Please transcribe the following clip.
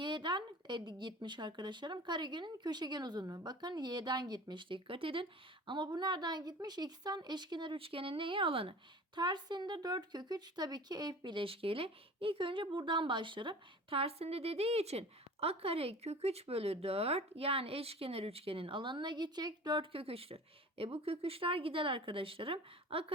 Y'den gitmiş arkadaşlarım. Karegenin köşegen uzunluğu. Bakın Y'den gitmiş, dikkat edin. Ama bu nereden gitmiş? X'ten eşkenar üçgenin neyi alanı. Tersinde 4 kök 3 tabii ki F bileşkeli. İlk önce buradan başlarım. Tersinde dediği için A kare kök 3 bölü 4 yani eşkenar üçgenin alanına gidecek 4 kök 3'tür. Bu kök 3'ler gider arkadaşlarım. A